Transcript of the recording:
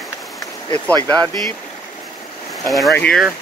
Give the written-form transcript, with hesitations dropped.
It's like that deep. And then right here,